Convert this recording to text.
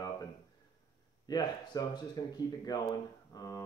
Up and yeah, so I'm just gonna keep it going.